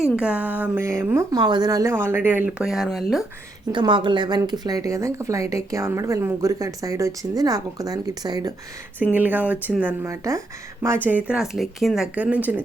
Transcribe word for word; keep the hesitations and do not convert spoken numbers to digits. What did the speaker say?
ఇంకా మేము మా వదిన వాళ్ళే ఆల్రెడీ వెళ్ళిపోయారు వాళ్ళు. ఇంకా మాకు లెవెన్కి ఫ్లైట్ కదా, ఇంకా ఫ్లైట్ ఎక్కామన్నమాట. వీళ్ళ ముగ్గురికి అటు సైడ్ వచ్చింది, నాకు ఒక్కదానికి ఇటు సైడ్ సింగిల్గా వచ్చిందనమాట. మా చైత్ర అసలు ఎక్కిన దగ్గర నుంచి.